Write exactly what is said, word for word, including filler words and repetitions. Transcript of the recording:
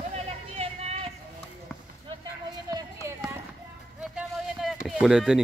Las piernas. No están moviendo las piernas. No están moviendo las piernas. Escuela de Tenis.